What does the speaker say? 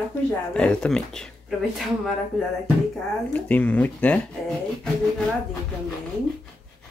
Maracujá, né? É, exatamente. Aproveitar o maracujá daqui de casa. Tem muito, né? É, e fazer um geladinho também.